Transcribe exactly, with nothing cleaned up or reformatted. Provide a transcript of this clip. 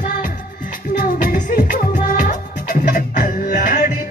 నా మనసైపోవా. అల్లాడి.